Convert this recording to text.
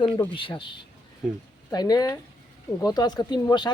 চন্দ্র বিশ্বাস। তাইনে গত আজকে 3 মাস।